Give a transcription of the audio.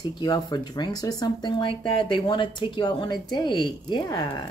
Take you out for drinks or something like that. They want to take you out on a date. Yeah.